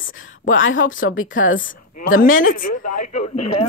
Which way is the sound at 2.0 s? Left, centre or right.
Left.